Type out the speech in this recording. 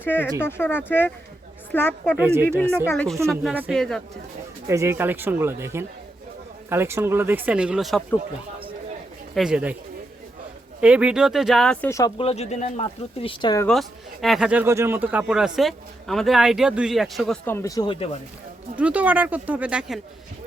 তসর আছে, slab cotton, বিভিন্ন collection আপনারা পেয়ে যাচ্ছেন। এই যে এই কালেকশনগুলো দেখেন, কালেকশনগুলো দেখছেন, এগুলো সব টুকরা। এই যে দেখেন, এই ভিডিওতে যা আছে সবগুলো যদি নেন মাত্র 30 টাকা গজ, 1000 গজের মতো কাপড় আছে। আমাদের আইডিয়া 200-100 গজ কম বেশি হইতে পারে। দ্রুত অর্ডার করতে হবে। দেখেন।